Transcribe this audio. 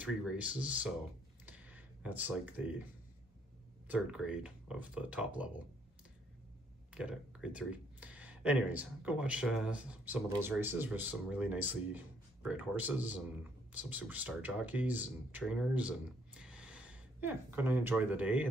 Three races, so that's like the third grade of the top level. Get it? Grade 3. Anyways, go watch some of those races with some really nicely bred horses and some superstar jockeys and trainers, and yeah, gonna enjoy the day.